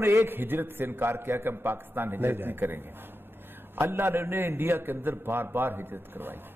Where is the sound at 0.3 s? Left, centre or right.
Right.